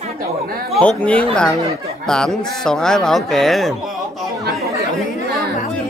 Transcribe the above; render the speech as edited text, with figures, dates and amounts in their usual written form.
Hốc ꞌnhính đang tán song ái báo ké.